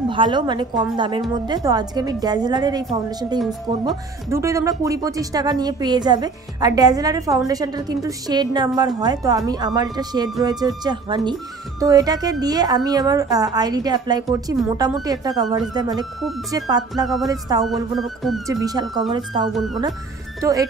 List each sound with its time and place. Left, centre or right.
0.1 s speech: centre
17.9 s music: centre
18.5 s speech: centre
19.5 s music: centre
20.3 s speech: centre